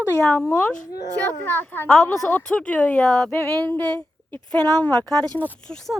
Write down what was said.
Oldu Yağmur? Çok rahat anne. Ablası otur diyor ya. Benim elimde ip falan var. Kardeşin oturtursan.